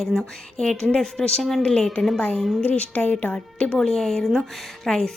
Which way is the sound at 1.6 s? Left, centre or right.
Centre.